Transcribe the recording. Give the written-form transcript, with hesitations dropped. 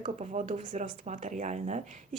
Powodu wzrost materialny.